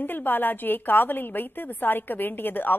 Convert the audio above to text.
செந்தில் பாலாஜியை காவலில் வைத்து விசாரிக்க வேண்டியது.